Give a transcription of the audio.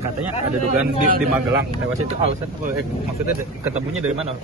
Katanya ada dugaan di Magelang tewas itu alasan, maksudnya ketemunya dari mana?